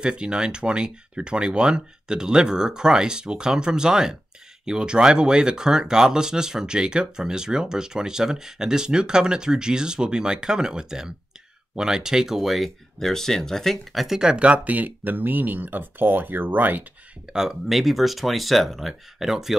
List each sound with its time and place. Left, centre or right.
0.0 s speech: right; by 12.7 s centre
13.0 s speech: centre
13.9 s speech: centre
14.2 s speech: right
14.7 s speech: right
17.3 s speech: centre